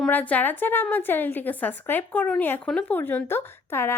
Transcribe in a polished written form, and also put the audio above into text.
তোমরা যারা যারা আমার চ্যানেলটিকে সাবস্ক্রাইব করোনি এখনও পর্যন্ত, তারা